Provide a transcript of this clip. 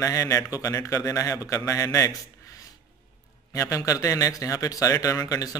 है, नेट को कनेक्ट कर देना है। अब करना है नेक्स्ट। यहाँ पे हम करते हैं नेक्स्ट। यहाँ पे सारे term and condition.